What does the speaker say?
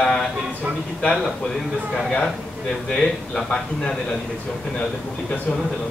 La edición digital la pueden descargar desde la página de la Dirección General de Publicaciones de la